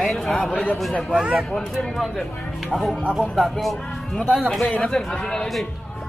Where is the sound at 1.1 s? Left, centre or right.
Centre.